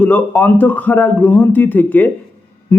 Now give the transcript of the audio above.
অন্তঃক্ষরা গ্রন্থি থেকে।